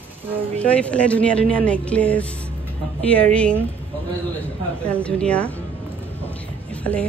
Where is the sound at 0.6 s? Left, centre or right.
Centre.